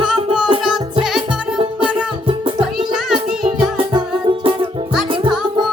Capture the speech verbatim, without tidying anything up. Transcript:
খবর আছে গরম গরম, তুই লাগিয়া লাজ শরম। আরে খবর।